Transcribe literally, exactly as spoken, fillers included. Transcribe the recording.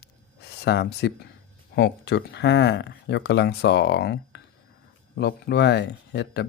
สามสิบหกจุดห้า ยกกำลังสอง ลบด้วย